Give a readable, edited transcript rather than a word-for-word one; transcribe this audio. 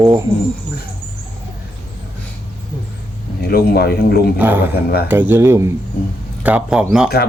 ให้ลงบ่อยู่ทั้งลุมพี่ว่าซั่นว่า ก็อย่าลืมกลับพร้อมเนาะ ครับ